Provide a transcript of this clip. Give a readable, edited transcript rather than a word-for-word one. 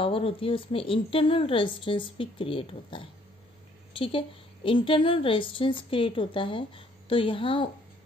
Power होती है उसमें इंटरनल रेजिस्टेंस भी क्रिएट होता है, ठीक है। Internal resistance create होता है तो यहाँ।